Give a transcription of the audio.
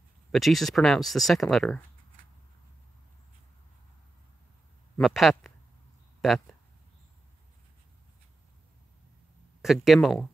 But Jesus pronounced the second letter, Mapeth, Beth, Kagimel.